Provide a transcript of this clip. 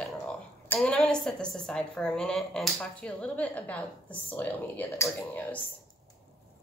And then I'm going to set this aside for a minute and talk to you a little bit about the soil media that we're going to use.